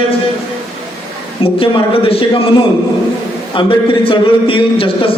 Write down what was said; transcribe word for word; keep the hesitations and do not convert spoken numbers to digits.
मुख्य मार्गदर्शिका म्हणून आंबेडकरी चळवळीतील ज्येष्ठ.